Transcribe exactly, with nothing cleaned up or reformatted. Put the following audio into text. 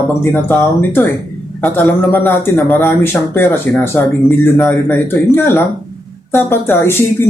Din na taong nito eh. At alam naman natin na marami siyang pera, sinasabing milyonaryo na ito. Yun nga lang, dapat ah, isipin.